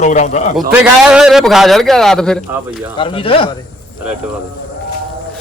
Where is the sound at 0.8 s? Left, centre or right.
Centre.